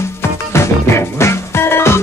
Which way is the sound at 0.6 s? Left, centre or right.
Left.